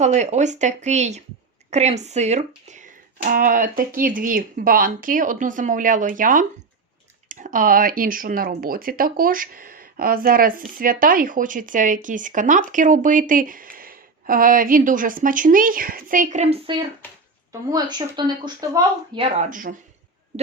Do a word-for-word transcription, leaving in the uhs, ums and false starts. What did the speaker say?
Ось такий крем-сир, такі дві банки. Одну замовляла я, іншу на роботі також. Зараз свята і хочеться якісь канапки робити. Він дуже смачний, цей крем-сир, тому якщо хто не куштував, я раджу.